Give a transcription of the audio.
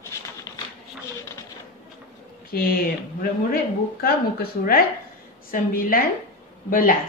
Okey, murid-murid buka muka surat 19.